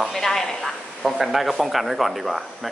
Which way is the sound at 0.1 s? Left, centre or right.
Centre.